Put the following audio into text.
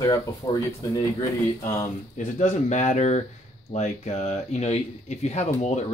Clear up before we get to the nitty gritty is it doesn't matter, like, you know, if you have a mold that